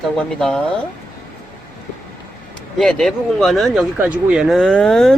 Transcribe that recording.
다고 합니다. 예, 내부 공간은 여기까지고 얘는.